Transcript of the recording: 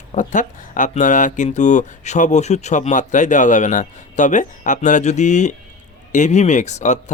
অর্থাৎ আপনারা কিন্তু সব ওষুধ সব মাত্রায় দেওয়া যাবে না। তবে আপনারা যদি এভিমেক্স অর্থাৎ